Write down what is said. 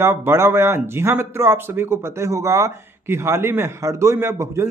बड़ा बयान। जी हां मित्रों, आप सभी को पता ही होगा कि हाल ही में हरदोई में बहुजन